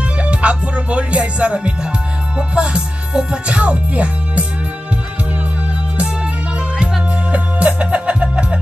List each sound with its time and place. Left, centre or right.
0.2 s music: right
3.5 s speech: right
7.3 s music: right